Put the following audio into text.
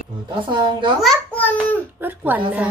豚さんが Ướt quần. Ướt quần.